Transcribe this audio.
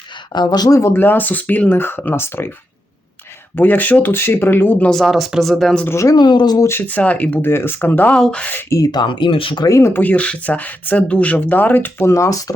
Важливо для суспільних настроїв. Бо якщо тут ще й прилюдно зараз президент з дружиною розлучиться, і буде скандал, і там імідж України погіршиться, це дуже вдарить по настрою.